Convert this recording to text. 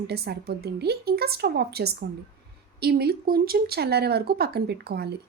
ఉంటే సరిపోద్దండి. ఇంకా stove off చేసుకోండి. ఈ మిల్క్ కొంచెం చల్లారే వరకు పక్కన పెట్టుకోవాలి.